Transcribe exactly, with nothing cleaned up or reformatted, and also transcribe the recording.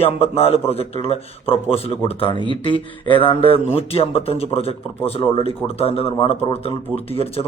അമ്പത്തിനാല് പ്രൊജക്ടുകളെ പ്രപ്പോസൽ കൊടുത്താണ്. E T ഏതാണ്ട് നൂറ്റി അമ്പത്തഞ്ച് project proposal already കൊടുത്ത അതിന്റെ നിർമ്മാണ പ്രവർത്തനങ്ങൾ പൂർത്തീകരിച്ചതും.